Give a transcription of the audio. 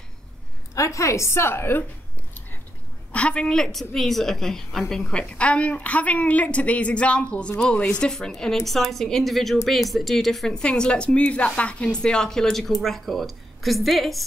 Okay, so having looked at these, okay, I'm being quick. Having looked at these examples of all these different and exciting individual beads that do different things, let's move that back into the archaeological record. Because this